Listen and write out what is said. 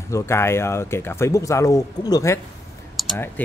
rồi cài kể cả Facebook, Zalo cũng được hết. Đấy, thì.